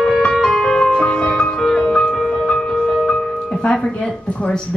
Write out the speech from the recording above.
If I forget the chorus of